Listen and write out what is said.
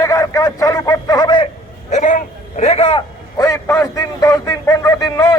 রেগার কাজ চালু করতে হবে এবং রেগা ওই 5 দিন, 10 দিন, 15 দিন নয়।